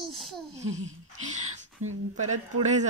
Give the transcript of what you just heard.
परत पुढे.